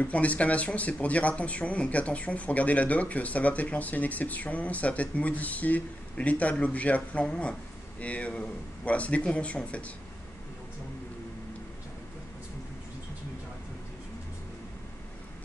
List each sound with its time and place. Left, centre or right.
0.0 s speech: left